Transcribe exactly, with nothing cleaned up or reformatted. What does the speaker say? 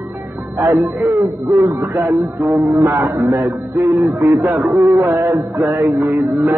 قال إيه جوز خالته ام أحمد سلفة أخوها السيد.